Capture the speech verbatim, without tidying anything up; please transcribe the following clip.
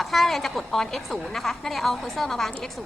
ถ้านักเรียนจะกด on x ศูนย์นะคะนักเรียนเอา cursor มาวางที่ x ศูนย์